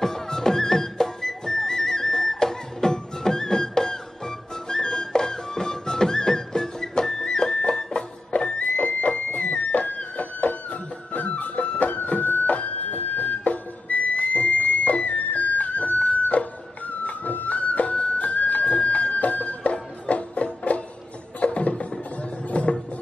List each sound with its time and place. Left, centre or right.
0.0 s music: centre; by 12.5 s left
12.9 s whistle: left
18.6 s a sound: left
19.1 s music: left